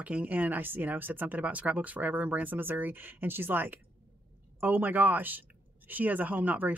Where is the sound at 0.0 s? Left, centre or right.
Right.